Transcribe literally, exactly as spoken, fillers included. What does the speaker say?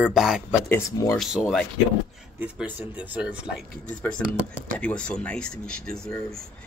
Back, but it's more so like, yo, this person deserves, like, this person, Cappy was so nice to me, she deserves.